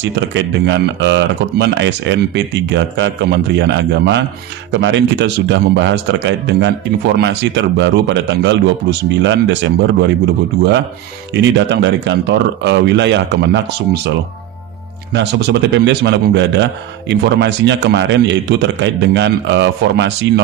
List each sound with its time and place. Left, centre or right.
0.0 s speech: right
11.3 s speech: right
15.1 s speech: right